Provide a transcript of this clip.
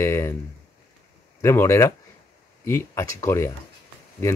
de morera y achicoria.